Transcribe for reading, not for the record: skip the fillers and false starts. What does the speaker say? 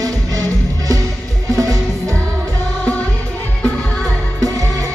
สาวน้อยเพชรบ้านแพ